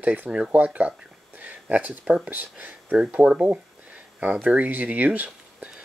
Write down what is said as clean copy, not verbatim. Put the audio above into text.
From your quadcopter. That's its purpose. Very portable, very easy to use.